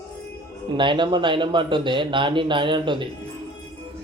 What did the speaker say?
నాయనమ్మ నాయనమ్మ అంటుంది, నాని నాని అంటుంది.